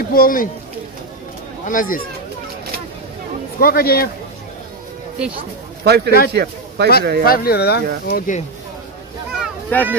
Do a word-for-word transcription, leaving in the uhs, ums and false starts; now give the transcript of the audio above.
Полный. Она здесь. Сколько денег? Five lira. Five lira, да? Окей. Пять лир.